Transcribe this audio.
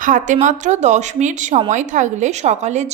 হাতে মাত্র 10 মিনিট সময় থাকলে সকালের।